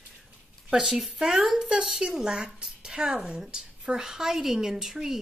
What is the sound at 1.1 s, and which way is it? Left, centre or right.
Speech, centre.